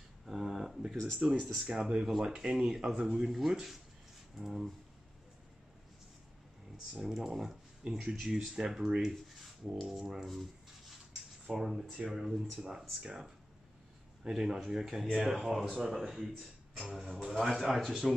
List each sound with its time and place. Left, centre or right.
0.3 s a sound: centre
0.9 s speech: centre
1.2 s speech: right
2.0 s speech: centre
7.0 s speech: centre
11.4 s speech: centre
14.2 s speech: centre